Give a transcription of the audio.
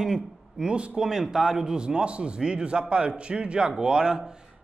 Nos comentários dos nossos vídeos a partir de agora.